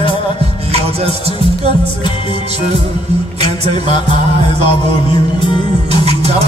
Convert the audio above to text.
You're just too good to be true. Can't take my eyes off of you.